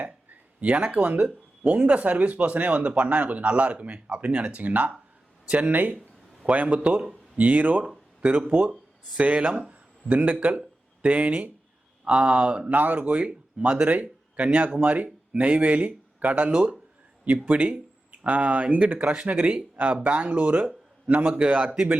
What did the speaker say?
எனக்கு வந்து உங்கள் சர்வீஸ் பர்சனே வந்து பண்ணால் எனக்கு கொஞ்சம் நல்லா இருக்குமே அப்படின்னு நினச்சிங்கன்னா சென்னை, கோயம்புத்தூர், ஈரோடு, திருப்பூர், சேலம், திண்டுக்கல், தேனி, நாகர்கோயில், மதுரை, கன்னியாகுமரி, நெய்வேலி, கடலூர், இப்படி இங்கிட்டு கிருஷ்ணகிரி, பெங்களூரு, நமக்கு அத்திபெல்லி.